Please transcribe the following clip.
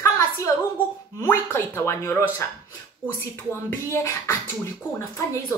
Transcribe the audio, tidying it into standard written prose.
Kama sio rungu, mwiko itawanyorosha. Usituambie ati ulikuwa unafanya hizo.